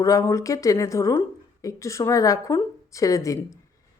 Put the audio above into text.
বুড়ো আঙুলকে টেনে ধরুন, একটু সময় রাখুন, ছেড়ে দিন।